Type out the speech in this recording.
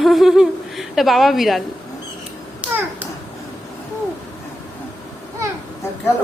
এটা বাবা বিড়াল। খেলো।